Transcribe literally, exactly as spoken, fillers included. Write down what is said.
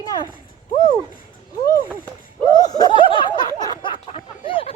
Na. Woo! Woo! Woo!